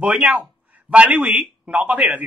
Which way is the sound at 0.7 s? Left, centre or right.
Centre.